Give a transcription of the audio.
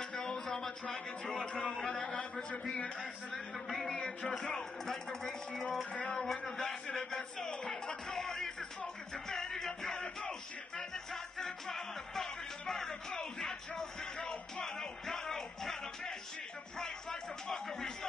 Knows I'm a dragon to a close. Got an average of being excellent, the median just like the ratio of heroin, the laxative and soul. Authorities are spoken, demanding your pure devotion. Magnetized to the ground, the fuckers, the murder closing. I chose to go, Bono, Dono, kind of bad shit. The price like the fuckery.